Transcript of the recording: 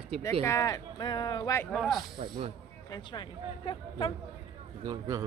Dekat White Mosque. White Mosque. And Shrine. Come.